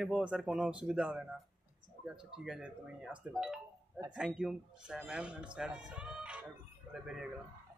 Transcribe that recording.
নেবো স্যার, কোনো অসুবিধা হবে না। আচ্ছা ঠিক আছে, তুমি আসতে পারো। Thank you sir, ma'am and sir বলে বেরিয়ে গেলাম।